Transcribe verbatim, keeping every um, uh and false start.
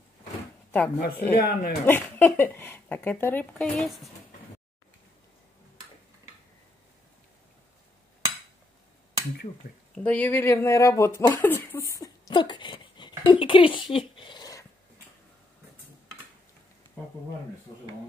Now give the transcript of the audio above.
Так. Масляная. Так, эта рыбка есть. Ничего. Да, ювелирная работа, молодец. Так, не кричи. Папа в армии служил, он